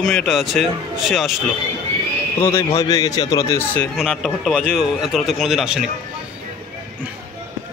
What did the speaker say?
মেয়েটা আছে, সে আসলো। প্রথমত আমি ভয় পেয়ে গেছি, এত রাতে এসছে, মানে 8টা 8টা বাজে, এত রাতে কোনোদিন আসেনি।